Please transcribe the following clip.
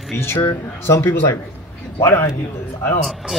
Feature. Some people's like, why do I need this? I don't.